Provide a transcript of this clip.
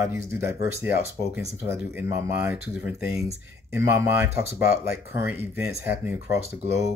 I usually do Diversity Outspoken. Sometimes I do In My Mind, two different things. In My Mind talks about like current events happening across the globe.